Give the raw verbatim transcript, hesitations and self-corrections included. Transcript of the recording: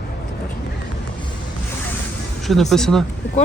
Що написано?